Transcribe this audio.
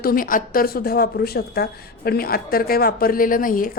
तुम्ही अत्तरसुद्धा वापरू शकता, पण मी अत्तर काही वापरलेलं नाही आहे.